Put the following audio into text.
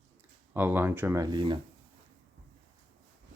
Allahın köməkliyi ilə.